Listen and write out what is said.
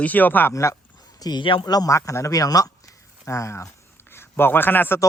ยชีวภาพนั่นแหละที่เราหมักขนาดนะพี่น้องเนาะ บอกว่าขนาดสตรอ